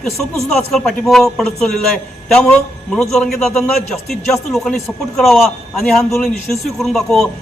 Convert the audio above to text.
ते स्वप्नसुद्धा आजकाल पाठीमागं पडत चाललेलं आहे. त्यामुळं मनोज जरांगे दादांना जास्तीत जास्त लोकांनी सपोर्ट करावा आणि हे आंदोलन यशस्वी करून दाखवावं.